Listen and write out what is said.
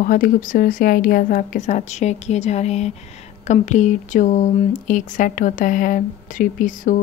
बहुत ही खूबसूरत से आइडियाज़ आपके साथ शेयर किए जा रहे हैं। कंप्लीट जो एक सेट होता है 3 पीस।